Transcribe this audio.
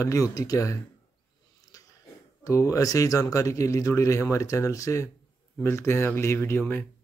होती क्या है। तो ऐसे ही जानकारी के लिए जुड़े रहे हमारे चैनल से। मिलते हैं अगली ही वीडियो में।